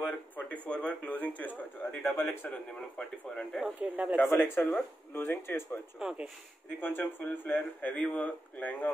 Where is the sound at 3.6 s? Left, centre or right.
Centre.